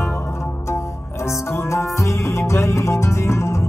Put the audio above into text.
أسكن في بيت.